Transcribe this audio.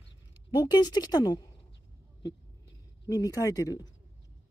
冒険してきたの。耳かいてる。